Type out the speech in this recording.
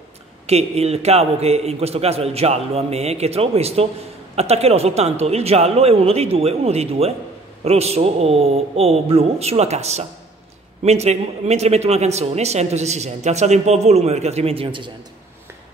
Che il cavo, che in questo caso è il giallo a me, che trovo questo, attaccherò soltanto il giallo e uno dei due, rosso o blu, sulla cassa. Mentre metto una canzone sento se si sente. Alzate un po' il volume perché altrimenti non si sente.